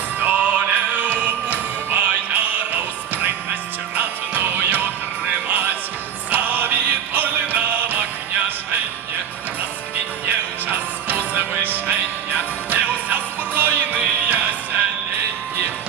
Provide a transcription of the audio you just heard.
Здолеў у баяраў спрытнасць ратную трымаць, за Вітольдава княжэнне расквітнеў час узвышэння, дзе ўся збройныя сяленні.